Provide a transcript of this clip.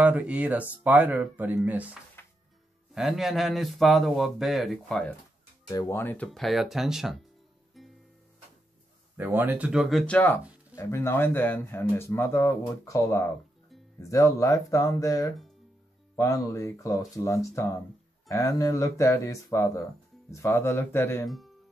To eat a spider, but he missed. Henry and Henry's father were very quiet. They wanted to pay attention. They wanted to do a good job. Every now and then, Henry's mother would call out, "Is there life down there?" Finally, close to lunchtime, Henry looked at his father. His father looked at him.